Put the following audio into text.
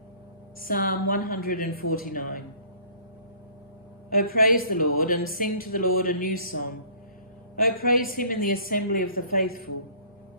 Psalm 149. O praise the Lord, and sing to the Lord a new song. O praise him in the assembly of the faithful.